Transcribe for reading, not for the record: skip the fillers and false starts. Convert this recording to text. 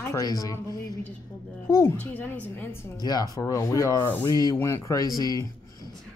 Crazy. I cannot believe you just pulled that. Whew. Jeez, I need some insulin. Yeah, for real. We went crazy.